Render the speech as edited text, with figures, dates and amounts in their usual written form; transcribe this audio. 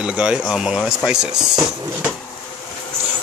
Ilagay ang mga spices.